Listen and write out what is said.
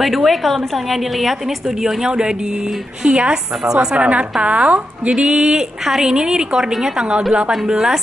By the way, kalau misalnya dilihat ini studionya udah dihias suasana Natal. Jadi hari ini nih recordingnya tanggal 18.